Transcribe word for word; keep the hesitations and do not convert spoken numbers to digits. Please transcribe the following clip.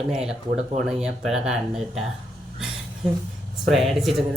മേലെ കൂടെ പോകണ ഞാൻ എപ്പോഴാണ് കാണുന്നത് കേട്ടാ. സ്പ്രേ അടിച്ചിട്ടിങ്ങനെ.